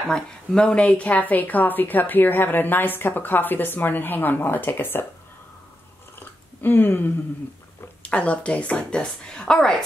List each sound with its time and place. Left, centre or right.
0.1 s speech: centre; by 5.0 s left
6.1 s chewing: left
8.0 s a woman's voice: left